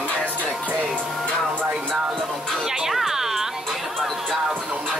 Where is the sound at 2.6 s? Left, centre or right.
Centre.